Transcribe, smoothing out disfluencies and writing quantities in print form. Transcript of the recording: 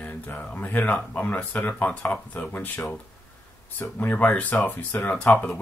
And I'm gonna hit it on. I'm gonna set it up on top of the windshield. So when you're by yourself, you set it on top of the